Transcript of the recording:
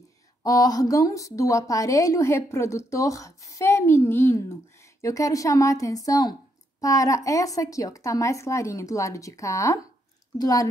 Órgãos do aparelho reprodutor feminino. Eu quero chamar a atenção para essa aqui, ó, que tá mais clarinha do lado de cá, do lado